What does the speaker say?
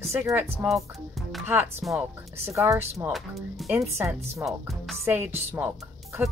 Cigarette smoke, pot smoke, cigar smoke, incense smoke, sage smoke,